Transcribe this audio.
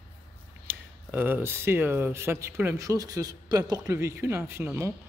C'est un petit peu la même chose, peu importe le véhicule, hein, finalement.